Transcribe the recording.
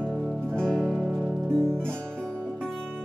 (no speech)